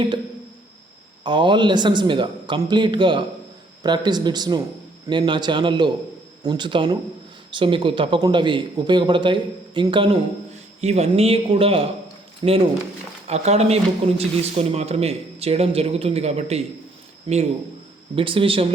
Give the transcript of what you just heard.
All lessons మీద కంప్లీట్గా practice బిట్స్ను నేను నా ఛానల్లో ఉంచుతాను. సో మీకు తప్పకుండా అవి ఉపయోగపడతాయి. ఇంకాను ఇవన్నీ కూడా నేను అకాడమీ బుక్ నుంచి తీసుకొని మాత్రమే చేయడం జరుగుతుంది కాబట్టి మీరు బిట్స్ విషయంలో.